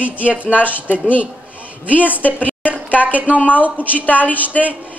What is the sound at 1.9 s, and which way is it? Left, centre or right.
Speech, left.